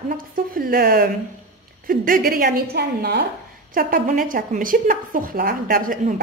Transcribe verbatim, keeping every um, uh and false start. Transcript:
نقصوا في في ال degré يعني تاع النار تاع الطابونه تاعكم، ماشي تنقصوا خلاه لدرجة انه.